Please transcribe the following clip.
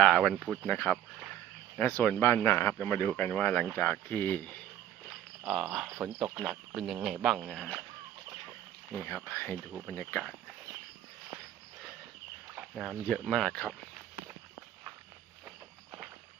วันพุธนะครับณโซนบ้านนาครับเรามาดูกันว่าหลังจากที่ ฝนตกหนักเป็นยังไงบ้างนะฮะ นี่ครับให้ดูบรรยากาศ น้ำเยอะมากครับ